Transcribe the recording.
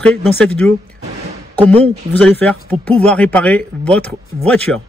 Dans cette vidéo comment vous allez faire pour pouvoir réparer votre voiture.